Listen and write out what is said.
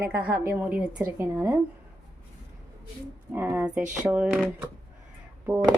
எனக்காக அப்படியே மூடி வச்சுருக்கேன் நான். செஷோல்.